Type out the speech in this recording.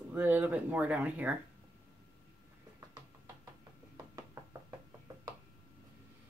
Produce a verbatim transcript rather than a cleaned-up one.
A little bit more down here.